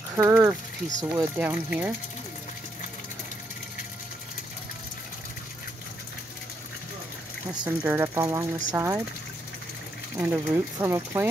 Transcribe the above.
Curved piece of wood down here. There's some dirt up along the side and a root from a plant.